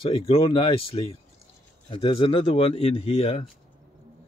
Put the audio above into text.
So it grows nicely. And there's another one in here.